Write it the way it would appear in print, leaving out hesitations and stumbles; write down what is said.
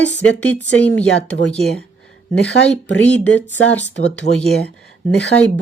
Святиться ім'я Твоє, нехай прийде царство Твоє, нехай.